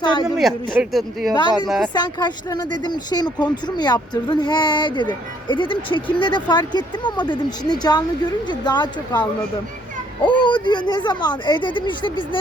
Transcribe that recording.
Mı yaptırdın diyor bana. Ben dedim ki sen kaşlarını dedim şey mi kontur mu yaptırdın? He dedi. E dedim çekimde de fark ettim ama dedim şimdi canlı görünce daha çok anladım. Oo diyor ne zaman? E dedim işte biz ne